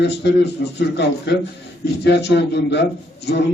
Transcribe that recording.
Gösteriyorsunuz. Türk halkı ihtiyaç olduğunda zorunda.